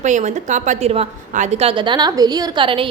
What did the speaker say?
பையன் வந்து காப்பாத்திடுவான். அதுக்காக தான் நான் வெளியூர்காரனை.